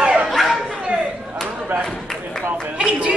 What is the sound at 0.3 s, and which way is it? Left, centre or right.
Bow-wow, centre.